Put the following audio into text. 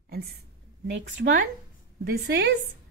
And next one, this is